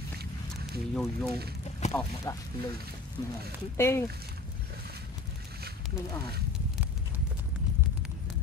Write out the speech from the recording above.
យោយោអស់មកដាក់លើហ្នឹងហើយ ទេ នឹងអស់។